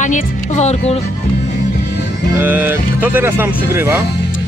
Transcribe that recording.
Taniec Worgul. Kto teraz nam przygrywa?